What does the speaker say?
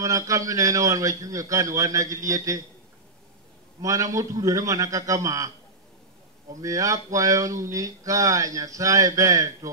Mana kama ineno wan wachung'e kani wan gi liete mana motudore mana kaka ma. Omiyo akwayonu ni ka Nyasaye ber to.